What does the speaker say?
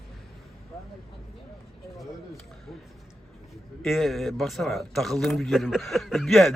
Baksana takıldığını biliyorum. Bir